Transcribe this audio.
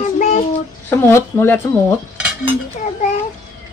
Semut, mau lihat semut?